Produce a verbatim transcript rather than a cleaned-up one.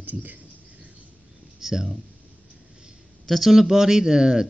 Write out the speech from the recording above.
Think so. That's all about it. Uh,